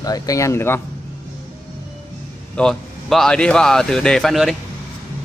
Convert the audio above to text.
Đấy, các anh em nhìn được không? Rồi, vợ đi, vợ từ đề phát nữa đi.